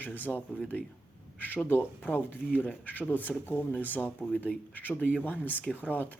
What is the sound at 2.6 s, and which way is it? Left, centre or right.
A man's voice, left.